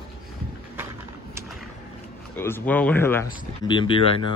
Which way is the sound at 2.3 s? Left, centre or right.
Centre.